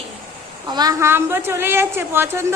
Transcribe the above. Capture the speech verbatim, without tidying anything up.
আমার হাম্বো চলে যাচ্ছে, পছন্দ।